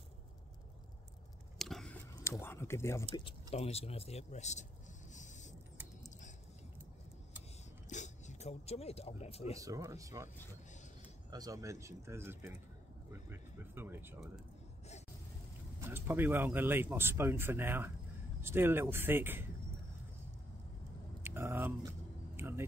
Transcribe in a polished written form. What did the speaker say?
Go on, I'll give the other bit. Barney's going to have the rest. You cold? Do you want me to hold that for you? That's all right, that's all right. So, as I mentioned, Des has been, we're filming each other there. That's probably where I'm going to leave my spoon for now. Still a little thick. I need